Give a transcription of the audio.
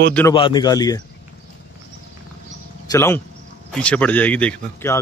बहुत दिनों बाद निकाली है, चलाऊं पीछे पड़ जाएगी देखना। क्या।